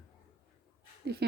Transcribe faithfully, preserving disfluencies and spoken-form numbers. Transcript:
দেখেন।